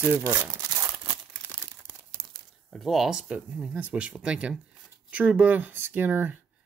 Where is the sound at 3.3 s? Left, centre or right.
Right.